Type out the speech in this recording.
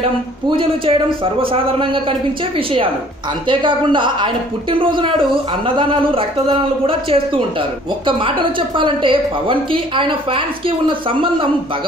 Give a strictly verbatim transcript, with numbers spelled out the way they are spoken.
పూజలు చేయడం సర్వసాధారణంగా కనిపించే విషయాలు. అంతేకాకుండా ఆయన పుట్టినరోజు నాడు అన్నదానాలు, రక్తదానాలు కూడా చేస్తూ ఉంటారు. ఒక్క మాటలో చెప్పాలంటే పవన్ కి ఆయన ఫ్యాన్స్ కి ఉన్న సంబంధం భగ